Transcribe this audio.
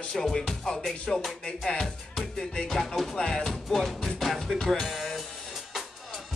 Showing, oh, they showing they ass, but then they got no class. Boy, just pass the grass.